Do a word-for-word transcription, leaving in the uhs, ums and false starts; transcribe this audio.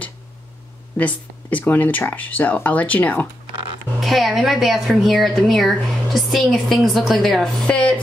This is going in the trash, so I'll let you know. Okay, I'm in my bathroom here at the mirror, just seeing if things look like they're gonna fit.